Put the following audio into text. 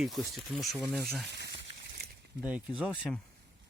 Кількості, тому що вони вже деякі зовсім.